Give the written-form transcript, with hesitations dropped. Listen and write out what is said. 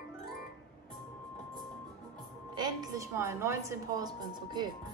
Endlich mal 19 Powerspins, okay.